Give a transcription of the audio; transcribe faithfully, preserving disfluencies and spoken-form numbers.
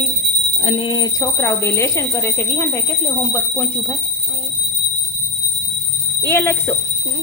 અને છોકરાઓ બે લેસન કરે છે. વિહાનભાઈ, કેટલે હોમવર્ક પહોંચ્યું ભાઈ? એ લખશો?